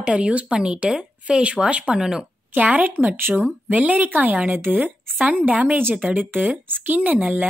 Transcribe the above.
Water use பண்ணிட்டு face wash பண்ணணும். Carrot மற்றும் வெள்ளரிக்காயானது சன் டேமேஜை தடுத்து ஸ்கின்னை நல்ல